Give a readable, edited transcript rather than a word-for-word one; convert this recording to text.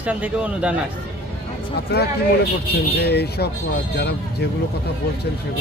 থেকে অনুদান আসছে। আপনারা কি মনে করছেন যে এইসব যারা যেগুলো কথা বলছেন সেগুলো?